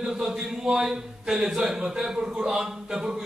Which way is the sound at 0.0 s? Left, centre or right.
Centre.